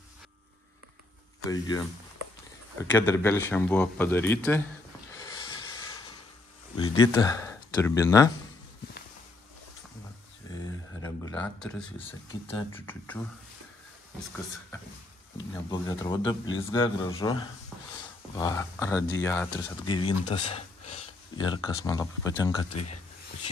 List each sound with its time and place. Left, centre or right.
1.5 s speech: centre
2.9 s speech: centre
5.1 s a sound: centre
6.8 s speech: centre
10.5 s a sound: centre
12.1 s speech: centre
15.3 s speech: centre
18.4 s speech: centre